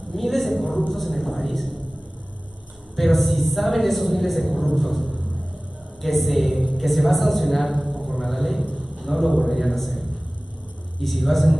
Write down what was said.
Miles de corruptos en el país, pero si saben esos miles de corruptos que se va a sancionar conforme a la ley, no lo volverían a hacer. Y si lo hacen.